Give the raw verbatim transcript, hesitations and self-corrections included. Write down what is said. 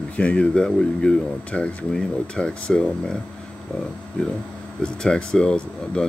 If you can't get it that way, you can get it on a tax lien or tax sale, man. Uh, you know, there's a tax sales done.